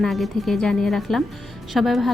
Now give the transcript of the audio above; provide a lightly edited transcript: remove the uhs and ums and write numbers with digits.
আগে থেকে জানিয়ে রাখলাম। সবাই ভালো।